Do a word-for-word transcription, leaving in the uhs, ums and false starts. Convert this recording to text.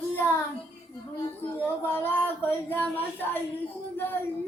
দিলাম। বলছি, ও বাবা, কইলা মাসাই।